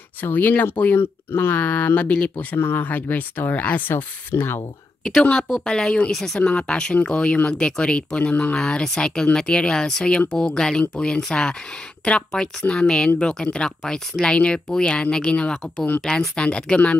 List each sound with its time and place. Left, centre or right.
0.2 s speech: left
5.0 s speech: centre
6.4 s speech: centre